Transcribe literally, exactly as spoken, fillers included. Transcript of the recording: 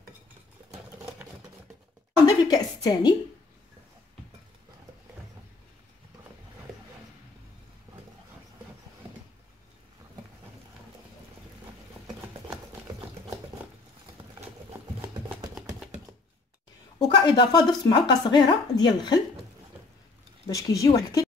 نضيف الكاس الثاني. وكاضافه ضفت معلقه صغيرة ديال الخل باش كيجي واحد الكيك.